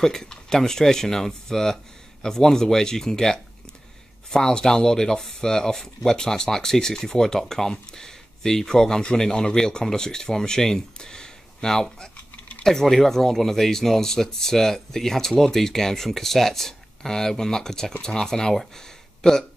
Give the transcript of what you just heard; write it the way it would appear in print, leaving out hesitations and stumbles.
Quick demonstration of one of the ways you can get files downloaded off websites like c64.com, the programs running on a real Commodore 64 machine. Now, everybody who ever owned one of these knows that you had to load these games from cassette when that could take up to half an hour. But